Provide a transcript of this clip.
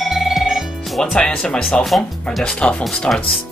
So once I answer my cell phone, my desktop phone starts.